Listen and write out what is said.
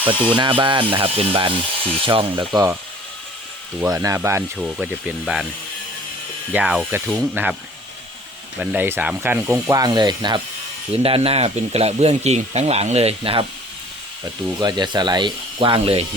ประตูหน้าบ้านนะครับ เป็นบานสี่ช่องแล้วก็ ตัวหน้าบ้านโชว์ก็จะเป็นบาน ยาวกระทุ้งนะครับ บันได3ขั้นกว้างๆเลยนะครับพื้นด้านหน้าเป็นกระเบื้องจริงทั้งหลังเลยนะครับ ประตูก็จะสไลด์กว้างเลย